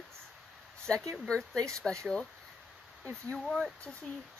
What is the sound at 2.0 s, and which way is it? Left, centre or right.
Speech, centre.